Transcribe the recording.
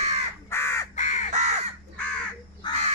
(no speech)